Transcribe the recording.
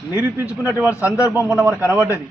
నిరూపించుకున్నటువంటి సందర్భం మొన్న మనకు కనబడ్డది.